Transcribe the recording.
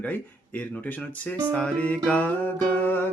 গাই। এর নোটেশন হচ্ছে সা রে গা গা।